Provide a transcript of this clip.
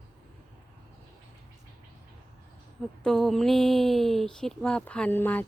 มะตูมนี่คิดว่าพันธุ์มา